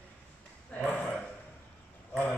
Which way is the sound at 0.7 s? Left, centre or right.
Left.